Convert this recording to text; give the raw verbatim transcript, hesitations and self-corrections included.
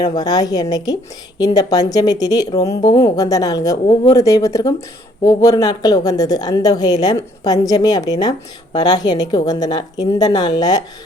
வராகி அன்னைக்கு இந்த பஞ்சமி திதி ரொம்பவும் உகந்த நாளுங்க. ஒவ்வொரு தெய்வத்திற்கும் ஒவ்வொரு நாட்கள் உகந்தது. அந்த வகையில் பஞ்சமி அப்படின்னா வராகி அன்னைக்கு உகந்த நாள். இந்த நாளில்.